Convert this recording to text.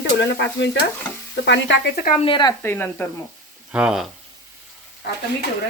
ठेवलं ना 5 मिनिटं, तर पाणी टाकायचं काम नाही राहत ते नंतर मग. आता मी ठेवलं.